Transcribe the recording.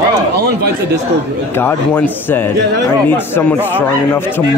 I'll invite the Discord group. God once said, I need someone strong enough to